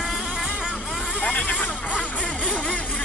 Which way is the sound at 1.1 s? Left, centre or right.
Left.